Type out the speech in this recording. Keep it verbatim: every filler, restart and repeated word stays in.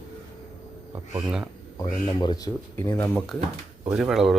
പപ്പങ്ങ ഒരെണ്ണം പറിച്ചു. ഇനി നമുക്ക് ഒരു വിളവെടുപ്പ്.